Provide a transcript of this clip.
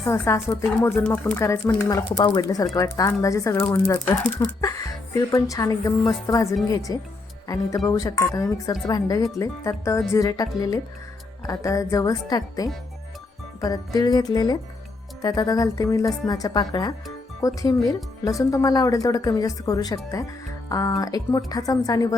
सहसा असं होतं की मोजून मापून करायचं म्हणजे मला खूप अवघडल्यासारखं वाटतं, अंदाजे सगळं होऊन जातं. तीळ पण छान एकदम मस्त भाजून घ्यायचे. आणि इथं बघू शकता, आता मी मिक्सरचं भांडं घेतले, त्यात जिरे टाकलेले, आता जवस टाकते, परत तीळ घेतलेले, त्यात आता घालते मी लसणाच्या पाकळ्या, कोथिंबीर, लसूण तुम्हाला आवडेल तेवढं कमी जास्त करू शकताय. एक मोठा चमचा आणि